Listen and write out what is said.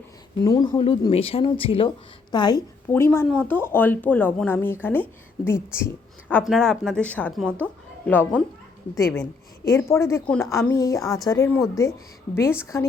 নুন হলুদ মেশানো ছিল, তাই পরিমাণ মতো অল্প লবণ আমি এখানে দিচ্ছি। আপনারা আপনাদের স্বাদ মতো লবণ দেবেন। এরপরে দেখুন, আমি এই আচারের মধ্যে বেশ খানিক।